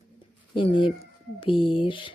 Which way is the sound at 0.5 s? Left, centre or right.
Left.